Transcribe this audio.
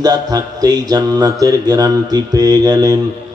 থাকতেই জান্নাতের গ্যারান্টি পেয়ে গেলেন।